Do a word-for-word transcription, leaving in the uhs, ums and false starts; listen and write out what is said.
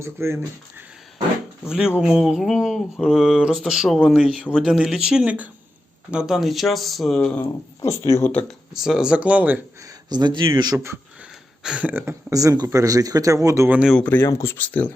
Заклеєний. В лівому углу е, розташований водяний лічильник. На даний час е, просто його так за- заклали з надією, щоб зимку пережити. Хоча воду вони у приямку спустили.